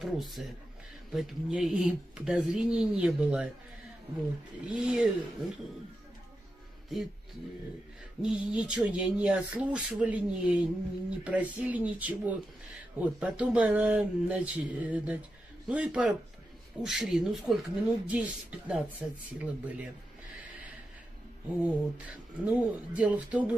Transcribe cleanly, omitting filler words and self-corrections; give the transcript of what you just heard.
Вопросы. Поэтому у меня и подозрений не было. Вот. И ничего не ослушивали, не просили ничего. Вот. Потом она, значит, ну и ушли. Ну сколько, минут 10-15 от силы были. Вот. Ну, дело в том,